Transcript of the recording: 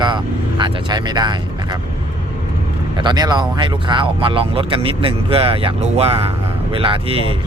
ก็อาจจะใช้ไม่ได้นะครับ แต่ตอนนี้เราให้ลูกค้าออกมาลองรถกันนิดนึงเพื่ออยากรู้ว่าเวลาที่